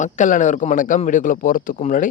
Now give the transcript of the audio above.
மக்கள் அனைவருக்கும் வணக்கம். வீடியோக்குள்ளே போகிறதுக்கு முன்னாடி